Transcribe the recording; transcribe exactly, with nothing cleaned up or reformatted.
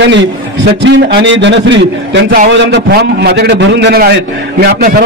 ठिकाणी सचिन आणि धनश्री त्यांचा आवाज आमचा फॉर्म माझ्याकडे भरून देणार आहेत. मी आपल्या सर्व.